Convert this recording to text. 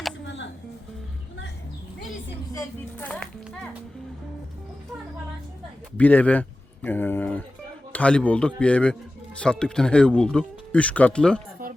Falan. Buna verirsin güzel bir para. Ha. Mutfağını falan şuradan Bir eve talip olduk. Bir eve sattık, bir tane ev bulduk. Üç katlı.